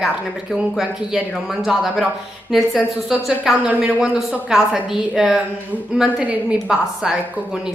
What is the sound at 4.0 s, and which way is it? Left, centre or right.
A woman's voice, centre.